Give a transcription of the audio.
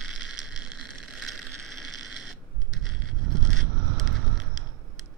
(no speech)